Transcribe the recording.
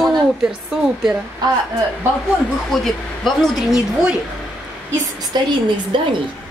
Супер, супер. А балкон выходит во внутренний дворик из старинных зданий.